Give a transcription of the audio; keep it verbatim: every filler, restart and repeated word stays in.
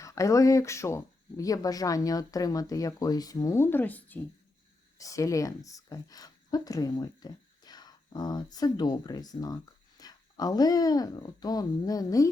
Але якщо є бажання отримати якоїсь мудрості вселенської, отримуйте. Це добрий знак. Але то не.